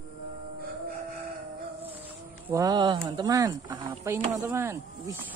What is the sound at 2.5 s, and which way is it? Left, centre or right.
Speech, centre.